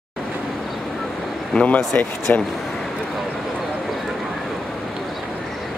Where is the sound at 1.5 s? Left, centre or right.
Left.